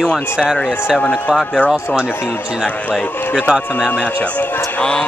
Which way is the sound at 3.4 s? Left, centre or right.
Centre.